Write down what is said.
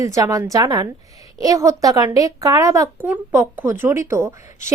জামান জানান, এ হত্যাকাণ্ডে কারা বা কোন পক্ষ জড়িত সে